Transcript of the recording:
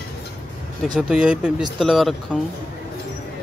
देख सकते हो यहीं पे बिस्तर लगा रखा हूँ।